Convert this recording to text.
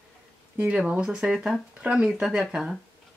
Y le vamos a hacer estas ramitas de acá.